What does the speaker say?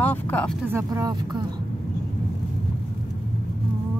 Автозаправка.